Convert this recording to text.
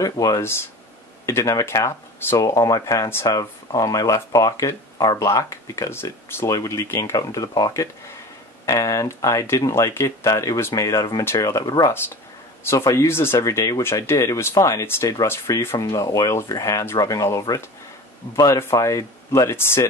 It didn't have a cap, so all my pants have on my left pocket are black because it slowly would leak ink out into the pocket. And I didn't like it that it was made out of material that would rust. So if I use this every day, which I did, it was fine. It stayed rust free from the oil of your hands rubbing all over it. But if I let it sit